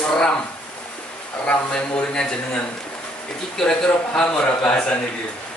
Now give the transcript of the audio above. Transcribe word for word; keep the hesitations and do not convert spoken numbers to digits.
RAM RAM memorinya jenengan. Iki kira-kira paham ora bahasan iki?